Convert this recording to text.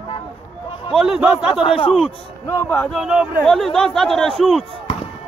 Police don start to dey shoot. No bad, no break. Police don start to dey shoot.